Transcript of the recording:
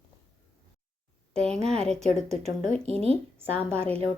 തേങ്ങ അരച്ചെടുത്തിട്ടുണ്ട്. ഇനി സാമ്പാറിലോട്ട്.